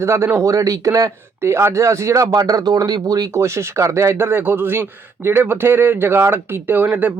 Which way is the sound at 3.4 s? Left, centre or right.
Right.